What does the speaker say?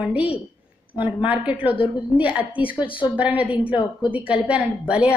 అండి, మనకి మార్కెట్లో దొరుకుతుంది. అది తీసుకొచ్చి శుభ్రంగా దీంట్లో కొద్దిగా కలిపానండి, భలే.